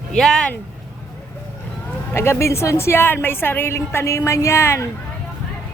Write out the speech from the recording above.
Yan. Taga Vinzons yan. May sariling taniman yan.